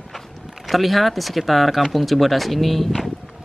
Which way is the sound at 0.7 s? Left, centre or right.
Centre.